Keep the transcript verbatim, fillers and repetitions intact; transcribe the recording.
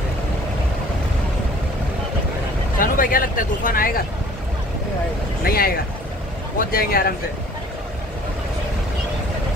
सानू भाई, क्या लगता है, तूफान आएगा? नहीं आएगा, पहुंच जाएंगे आराम से।